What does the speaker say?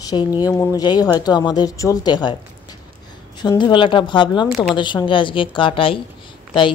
সেই নিয়ম অনুযায়ী হয়তো আমাদের চলতে হয়। সন্ধেবেলাটা ভাবলাম তোমাদের সঙ্গে আজকে কাটাই, তাই।